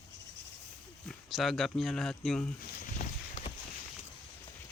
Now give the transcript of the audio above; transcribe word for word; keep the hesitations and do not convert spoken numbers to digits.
Sagap niya lahat yung.